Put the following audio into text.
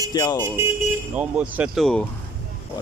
Tiao nombor 1.